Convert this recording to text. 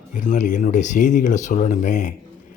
இருந்தாலும் என்னுடைய செய்திகளை சொல்லணுமே.